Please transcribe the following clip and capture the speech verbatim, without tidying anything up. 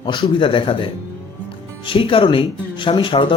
অসুবিধা দেখা দেয়। সেই কারণেই স্বামী সারদা।